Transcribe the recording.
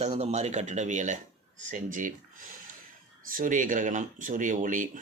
தகுந்த மாதிரி கட்டிடவியலை செஞ்சு சூரிய கிரகணம், சூரிய ஒளி.